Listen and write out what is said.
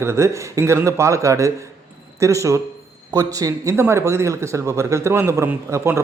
இங்கிருந்து பாலக்காடு, திருச்சூர், கொச்சின் இந்த மாதிரி பகுதிகளுக்கு செல்பவர்கள், திருவனந்தபுரம் போன்ற.